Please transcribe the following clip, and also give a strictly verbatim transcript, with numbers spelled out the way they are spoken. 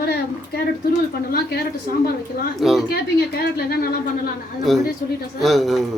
Carrot துருவல் பண்ணலாம், carrot sambar வைக்கலாம். நீங்க கேட்பீங்க கேரட்ல என்னென்னலாம் பண்ணலாம்னு, அதை நான் முன்னாடியே சொல்லிட்டேன் சார். ஆ ஆ.